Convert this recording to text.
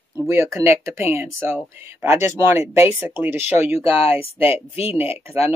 We'll connect the pan. So, but I just wanted basically to show you guys that V-neck, because I know